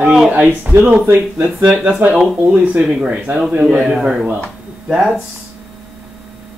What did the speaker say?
I mean, I still don't think that's my only saving grace. I don't think I'm going to do very well. That's.